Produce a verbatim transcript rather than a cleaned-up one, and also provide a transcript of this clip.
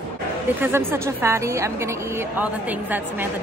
Because I'm such a fatty, I'm gonna eat all the things that Samantha